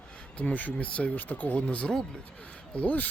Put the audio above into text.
Тому що місцеві ж такого не зроблять. Але ось.